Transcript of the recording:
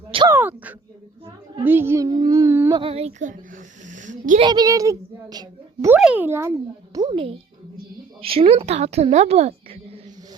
Çok. Bir gün Minecraft girebilirdik. Bu ne lan? Bu ne? Şunun tadına bak.